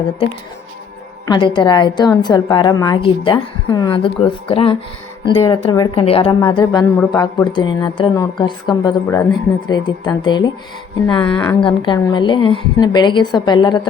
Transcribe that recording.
ಆಗುತ್ತೆ. ಅದೇ ಥರ ಆಯಿತು. ಒಂದು ಸ್ವಲ್ಪ ಆರಾಮಾಗಿದ್ದ. ಅದಕ್ಕೋಸ್ಕರ ದೇವ್ರ ಹತ್ರ ಬೇಡ್ಕೊಂಡು, ಆರಾಮಾದರೆ ಬಂದು ಮುಡುಪು ಹಾಕ್ಬಿಡ್ತೀನಿ ನಿನ್ನ ಹತ್ರ, ನೋಡಿ ಕರ್ಸ್ಕೊಂಬೋದು ಬಿಡೋದು ನಿನ್ನ ಹತ್ರ ಇದ್ದಿತ್ತು ಅಂತೇಳಿ. ಇನ್ನು ಹಂಗೆ ಅನ್ಕೊಂಡ್ಮೇಲೆ ಇನ್ನು ಬೆಳಗ್ಗೆ ಸ್ವಲ್ಪ ಎಲ್ಲರ ಹತ್ರ.